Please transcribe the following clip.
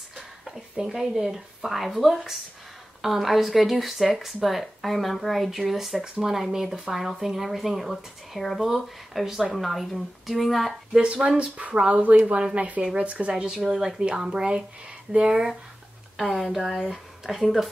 I think I did 5 looks. I was gonna do 6, but I remember I drew the 6th one, I made the final thing and everything, it looked terrible. I was just like, I'm not even doing that. This one's probably one of my favorites because I just really like the ombre there, and I think the